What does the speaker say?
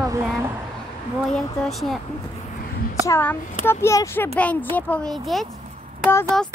Problem, bo ja to właśnie chciałam, kto pierwszy będzie powiedzieć, to zostanie.